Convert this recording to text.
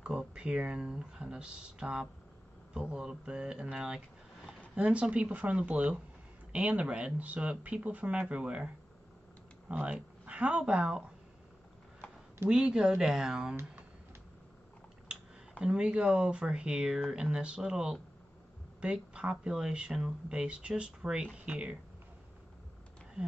Go up here and kind of stop a little bit, and they're like, and then some people from the blue and the red, so people from everywhere are like, how about we go down and we go over here in this little big population base just right here.